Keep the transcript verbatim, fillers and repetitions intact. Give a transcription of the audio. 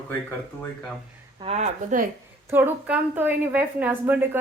કોઈ કરતું હોય કામ? હા, બધાય થોડુંક કામ તો એની વાઈફને હસબન્ડે.